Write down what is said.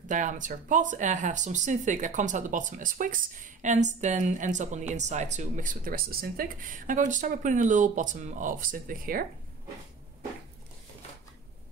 Diameter pot. I have some Synthik that comes out the bottom as wicks and then ends up on the inside to mix with the rest of the Synthik. I'm going to start by putting a little bottom of Synthik here.